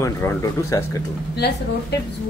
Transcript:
And Toronto to Saskatoon. Plus road trips.